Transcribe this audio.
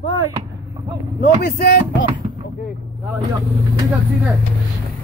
Bye. No Vicent. Okay. You can see there.